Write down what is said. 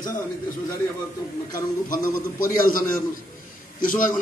अनि त्यस पछाडि अब त्यो कानुनको फन्दामा त परिहाल्छन्। हेर्नुहोस्, त्यसो भए।